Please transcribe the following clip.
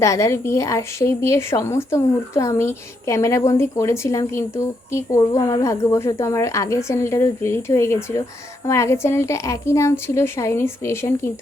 দাদার বিয়ে, আর সেই বিয়ের সমস্ত মুহূর্ত আমি ক্যামেরাবন্দি করেছিলাম, কিন্তু কী করব, আমার ভাগ্যবশত আমার আগের চ্যানেলটা তো ডিলিট হয়ে গেছিলো। আমার আগের চ্যানেলটা একই নাম ছিল সায়নীস ক্রিয়েশন, কিন্তু।